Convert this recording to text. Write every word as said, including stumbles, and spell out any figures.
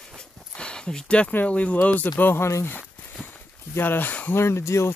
There's definitely lows to bow hunting. You gotta learn to deal with